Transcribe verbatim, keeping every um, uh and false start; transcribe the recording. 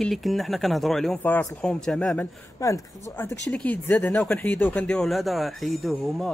اللي كنا حنا كنهضروا عليهم، فراه صلحوهم تماما. ما عندك هذاك الشيء اللي كيتزاد هنا وكنحيدوه وكنديروه لهذا، حيدوه هما.